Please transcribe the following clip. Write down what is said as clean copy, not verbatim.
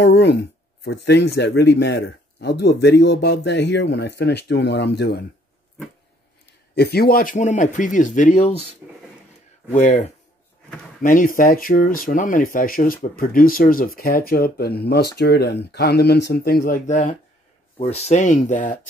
Room for things that really matter. I'll do a video about that here when I finish doing what I'm doing. If you watch one of my previous videos where manufacturers, or not manufacturers, but producers of ketchup and mustard and condiments and things like that were saying that